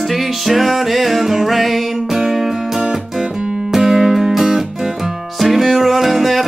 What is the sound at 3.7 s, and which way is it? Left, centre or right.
Music, centre.